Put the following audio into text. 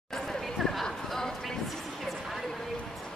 Das ist der Peter Rapp, und wenn Sie sich jetzt alle überlegen,